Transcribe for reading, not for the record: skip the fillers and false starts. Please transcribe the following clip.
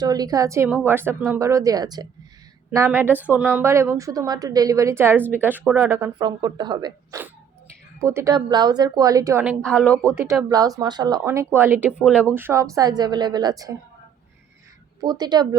লেখা আছে, imo WhatsApp নাম্বারও দেওয়া আছে। নাম, address, phone number এবং শুধুমাত্র ডেলিভারি চার্জ বিকাশ করে অর্ডার কনফার্ম করতে হবে। প্রতিটা ব্লাউজের কোয়ালিটি অনেক ভালো, প্রতিটা ব্লাউজ মাশাআল্লাহ অনেক কোয়ালিটি ফুল এবং সব সাইজ অ্যাভেলেবেল আছে। প্রতিটা।